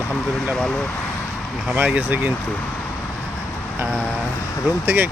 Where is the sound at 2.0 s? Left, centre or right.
Right.